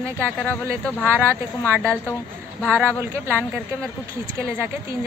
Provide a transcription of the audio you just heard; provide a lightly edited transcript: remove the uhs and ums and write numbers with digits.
ने क्या करा बोले तो बाहर आ तेरे को मार डालता हूँ बाहर आ बोल के प्लान करके मेरे को खींच के ले जाके 3।